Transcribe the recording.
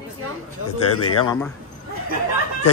Dios te bendiga, mamá.